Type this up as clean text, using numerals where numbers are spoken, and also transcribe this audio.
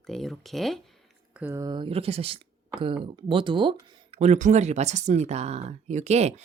네, 이렇게 해서 모두 오늘 분갈이를 마쳤습니다. 이게.